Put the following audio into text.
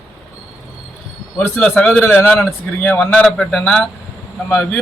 ஒரு சில சகோதரர்கள் என்ன நினச்சிக்கிறீங்க, வண்ணாரப்பேட்டைன்னா நம்ம